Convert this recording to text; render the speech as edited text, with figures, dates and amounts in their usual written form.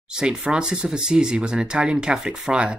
St. Francis of Assisi was an Italian Catholic friar.